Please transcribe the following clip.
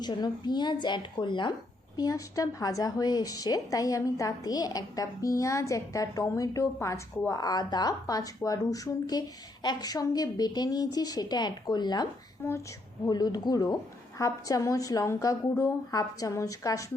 জন্য পেঁয়াজ অ্যাড করলাম। পেঁয়াজটা ভাজা হয়ে এসছে, তাই আমি তাতে একটা পেঁয়াজ, একটা টমেটো, 5 কোয়া আদা, 5 কোয়া রসুনকে একসঙ্গে বেটে নিয়েছি, সেটা অ্যাড করলাম। চামচ হলুদ গুঁড়ো, হাফ চামচ লঙ্কা গুঁড়ো, হাফ চামচ কাশ্মীর।